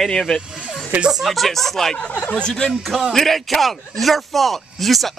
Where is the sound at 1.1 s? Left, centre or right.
Centre.